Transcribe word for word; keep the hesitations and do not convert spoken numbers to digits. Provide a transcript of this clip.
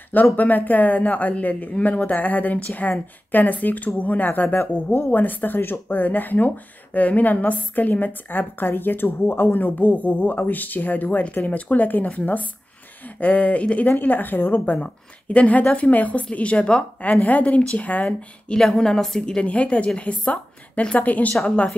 لربما كان من وضع هذا الامتحان كان سيكتب هنا غباؤه، ونستخرج نحن من النص كلمة عبقريته أو نبوغه أو اجتهاده. هذه الكلمات كلها كاينة في النص. إذا إلى آخره ربما. إذا هذا فيما يخص الإجابة عن هذا الامتحان. إلى هنا نصل إلى نهاية هذه الحصة، نلتقي إن شاء الله في.